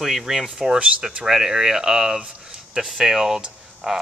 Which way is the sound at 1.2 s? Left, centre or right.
Centre.